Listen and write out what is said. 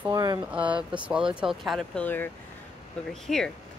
Form of the swallowtail caterpillar over here.